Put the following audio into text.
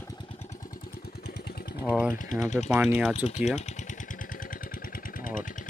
और यहाँ पे पानी आ चुकी है। और।